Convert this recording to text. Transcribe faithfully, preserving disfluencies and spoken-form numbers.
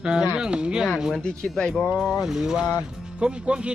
ยาก เรื่องเรื่อง ยากเหมือนที่คิดไว้บ่หรือว่า ผมความคิด